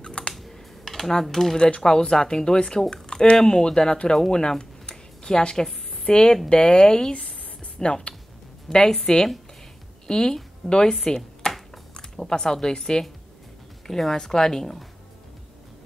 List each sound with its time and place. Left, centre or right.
0.0 s computer keyboard: left
0.3 s computer keyboard: centre
1.2 s speech: centre
4.3 s a sound: centre
6.0 s speech: left
6.5 s a sound: left
8.6 s a woman's voice: centre